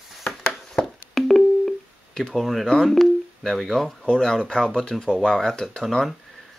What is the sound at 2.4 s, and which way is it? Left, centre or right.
Speech, centre.